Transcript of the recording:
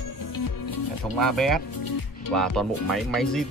Hệ thống ABS và toàn bộ máy zin.